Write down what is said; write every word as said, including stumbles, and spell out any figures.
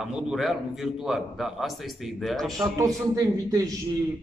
La modul real, nu virtual. Da, asta este ideea. Așa și toți suntem viteji.